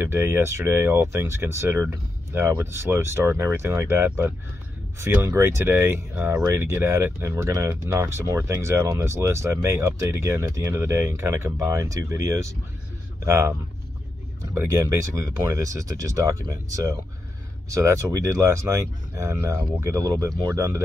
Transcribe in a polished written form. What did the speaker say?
Day yesterday, all things considered, with the slow start and everything like that, but feeling great today, ready to get at it, and we're gonna knock some more things out on this list. I may update again at the end of the day and kind of combine two videos. But again, basically the point of this is to just document. So that's what we did last night, and we'll get a little bit more done today.